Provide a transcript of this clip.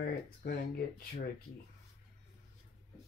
Where it's going to get tricky.